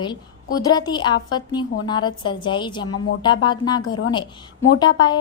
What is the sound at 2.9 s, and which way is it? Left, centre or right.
Speech, left.